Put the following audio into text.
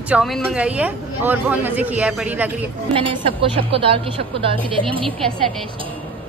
Chowmein मंगाई है और बहुत मज़े की है, बड़ी लग रही है। मैंने सबको डाल के दे दिया। मुनीब कैसा है टेस्ट?